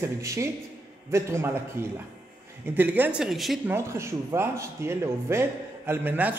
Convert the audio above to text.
רגשית ותרומה לקהילה. אינטליגנציה רגשית מאוד חשובה שתהיה לעובד על מנת.